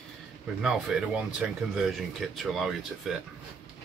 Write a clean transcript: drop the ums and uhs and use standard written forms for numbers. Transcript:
We've now fitted a 110 conversion kit to allow you to fit.